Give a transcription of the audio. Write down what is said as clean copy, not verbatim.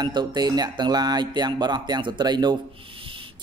ន្តុទេអ្នកទាំងឡាយទាំងបរោះទាំងស្ត្រីនោះ។